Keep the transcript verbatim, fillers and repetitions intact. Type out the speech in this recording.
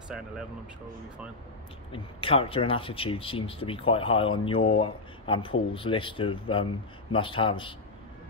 Starting eleven, I'm sure we'll be fine. And character and attitude seems to be quite high on your and Paul's list of um, must-haves.